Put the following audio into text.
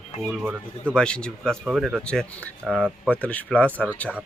ফুল বডিতে কিন্তু 22 ইঞ্চি কাজ পাবেন। এটা হচ্ছে 45 প্লাস, আর হচ্ছে হাত।